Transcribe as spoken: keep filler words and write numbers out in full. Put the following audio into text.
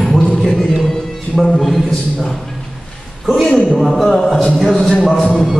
못 읽겠네요. 정말 못 읽겠습니다. 거기는요, 아까 진태하 선생님 말씀.